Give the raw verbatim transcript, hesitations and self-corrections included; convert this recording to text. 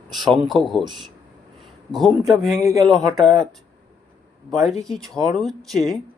শঙ্খ ঘোষ। ঘুমটা ভেঙে গেল হঠাৎ। বাইরে কি ঝড় হচ্ছে?